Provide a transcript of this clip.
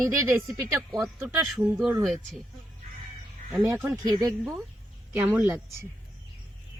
পনিরের রেসিপিটা কতটা সুন্দর হয়েছে। আমি এখন খেয়ে দেখব কেমন লাগছে।